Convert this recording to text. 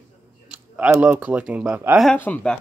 I love collecting Bakugan. I have some Bakugan.